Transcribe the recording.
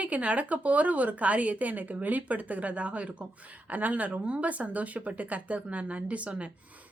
நடக்க போற ஒரு காரியத்தை எனக்கு வெளிப்படுத்துகிறதாக இருக்கும். அதனால நான் ரொம்ப சந்தோஷப்பட்டு கர்த்தருக்கு நான் நன்றி சொன்னேன்.